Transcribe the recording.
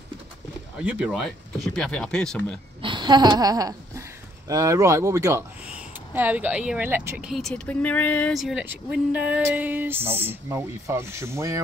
Oh, you'd be right, because you'd be having it up here somewhere. Right, what we got? We got your electric heated wing mirrors, your electric windows. Multi-function wheel.